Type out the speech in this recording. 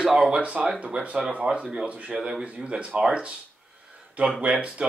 Our website, the website of Hartz, let me also share that with you. That's hartz.webs.